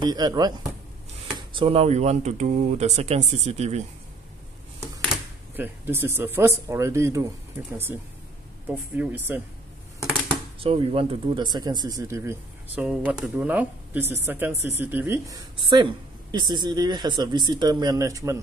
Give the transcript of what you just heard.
Add, right? So now we want to do the second CCTV. Okay, this is the first already do. You can see both view is same. So we want to do the second CCTV. So what to do now? This is second CCTV. Same. Each CCTV has a visitor management.